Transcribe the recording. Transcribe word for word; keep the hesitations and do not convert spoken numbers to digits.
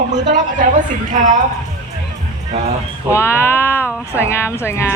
มือต้อนรับอาจารย์วสินทร์ครับ ครับ ว้าว สวยงาม สวยงาม